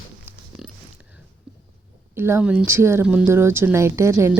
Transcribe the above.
ఇలా మంచిగా ముందు రోజు నైటే రెండు.